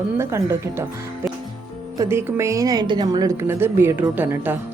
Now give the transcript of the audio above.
ഒന്ന് കണ്ടോക്കിട്ടോ. അപ്പോൾ ഇതിലേക്ക് മെയിനായിട്ട് നമ്മൾ എടുക്കുന്നത് ബീട്രൂട്ടാണ് കേട്ടോ.